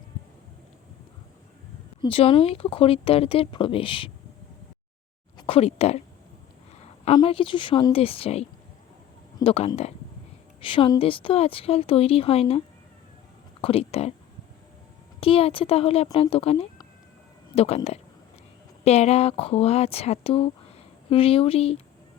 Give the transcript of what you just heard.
জনৈক খরিদ্দারদের প্রবেশ। খরিদ্দার: আমার কিছু সন্দেশ চাই। দোকানদার: সন্দেশ তো আজকাল তৈরি হয় না। খরিদ্দার: কী আছে তাহলে আপনার দোকানে? দোকানদার: প্যাঁড়া, খোয়া, ছাতু, রেউড়ি।